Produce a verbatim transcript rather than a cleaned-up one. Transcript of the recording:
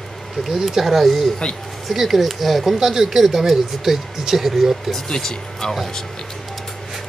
じゃあゲージいち払い、はい。次受ける、えー、この単純受けるダメージずっといち減るよって。ずっといち。あ、わかりました。はい。